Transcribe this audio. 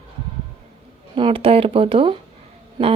ನೋಡ್ತಾ ಇರ್ಬೋದು. ನಾನು.